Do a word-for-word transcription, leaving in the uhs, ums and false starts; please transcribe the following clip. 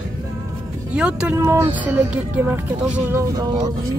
Yo tout le monde, c'est le Gamer quatorze aujourd'hui.